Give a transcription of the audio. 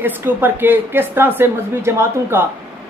इसके ऊपर के किस तरह से मजहबी जमातों का।